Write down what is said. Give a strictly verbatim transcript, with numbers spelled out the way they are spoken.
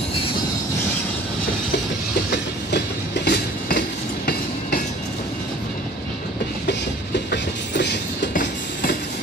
(no speech)